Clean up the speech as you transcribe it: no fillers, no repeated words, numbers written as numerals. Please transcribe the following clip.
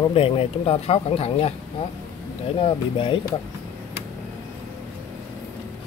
Bóng đèn này chúng ta tháo cẩn thận nha. Đó, để nó bị bể các bạn.